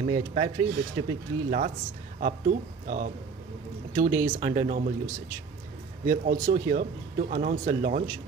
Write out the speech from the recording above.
mAh battery, which typically lasts up to 2 days under normal usage. We are also here to announce the launch